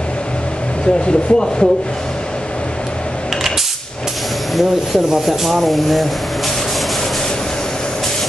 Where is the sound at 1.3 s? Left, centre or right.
Centre.